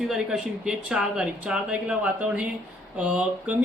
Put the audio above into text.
तारीख अशी निघते 4 तारीख. 4 तारखेला वातावरण हे कमी.